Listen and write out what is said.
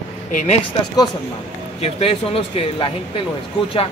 En estas cosas, mano, que ustedes son los que la gente los escucha.